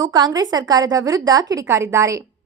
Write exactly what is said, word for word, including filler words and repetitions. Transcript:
ಕಾಂಗ್ರೆಸ್ ಸರ್ಕಾರದ ವಿರುದ್ಧ ಕಿಡಿಕಾರಿದ್ದಾರೆ.